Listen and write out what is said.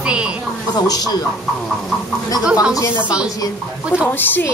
对。不同室哦。那个房间的房间。不同系。